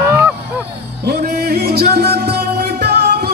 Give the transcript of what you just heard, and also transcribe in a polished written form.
ওরে জানাতাম।